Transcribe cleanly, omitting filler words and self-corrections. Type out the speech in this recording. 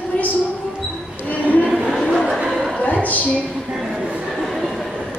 По рисунку. Удачи!